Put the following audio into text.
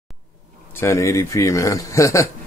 1080p, man.